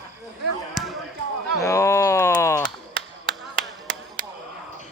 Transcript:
โอ้